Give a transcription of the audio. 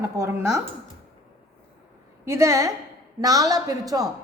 போகிறோம்னா இதை நாலாக பிரித்தோம்.